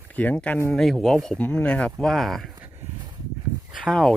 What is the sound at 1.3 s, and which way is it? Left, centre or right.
Speech, left.